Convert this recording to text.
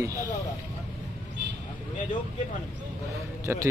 Jadi.